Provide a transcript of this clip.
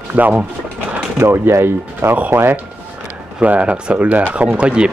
Đông, đồ giày, áo khoác và thật sự là không có dịp.